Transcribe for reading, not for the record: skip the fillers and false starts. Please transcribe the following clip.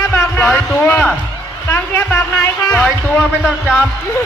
บอกหน่อย ปล่อยตัว กองเชียร์บอกหน่อยค่ะ ปล่อยตัวไม่ต้องจับ